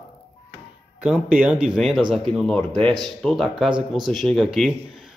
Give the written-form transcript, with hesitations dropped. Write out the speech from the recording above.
Campeã de vendas aqui no Nordeste. Toda casa que você chega aqui,